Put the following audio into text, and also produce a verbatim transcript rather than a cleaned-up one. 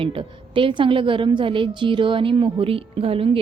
तेल चांगलं गरम झाले, जिरं आणि मोहरी घालून.